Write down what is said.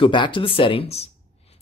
Go back to the settings.